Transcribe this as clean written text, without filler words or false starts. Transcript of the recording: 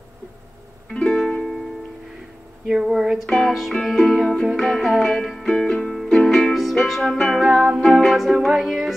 Your words bash me over the head. Switch 'em around, that wasn't what you